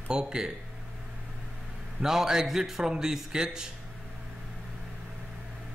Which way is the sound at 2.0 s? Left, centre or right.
Centre.